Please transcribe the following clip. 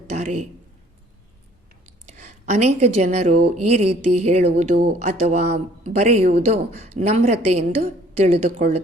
ಅನೇಕ ಜನರು ಈ ರೀತಿ ಹೇಳುವುದು ಅಥವಾ ಬರೆಯುವುದು ನಮ್ರತೆ ಎಂದು ತಿಳಿದುಕೊಳ್ಳುತ್ತಾರೆ.